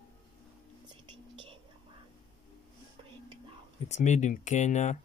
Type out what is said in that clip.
It's made in Kenya.